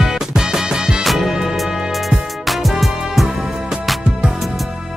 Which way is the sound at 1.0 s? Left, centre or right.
Centre.